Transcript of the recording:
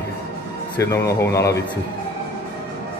S jednou nohou na lavici.